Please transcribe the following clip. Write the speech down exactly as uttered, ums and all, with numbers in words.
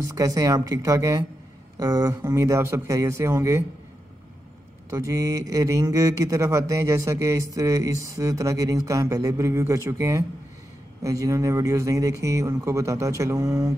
कैसे हैं आप? ठीक ठाक हैं? उम्मीद है आप सब खैरियत से होंगे। तो जी रिंग की तरफ आते हैं। जैसा कि इस इस तरह की रिंग्स का हम पहले भी रिव्यू कर चुके हैं, जिन्होंने वीडियोस नहीं देखी उनको बताता चलूँ।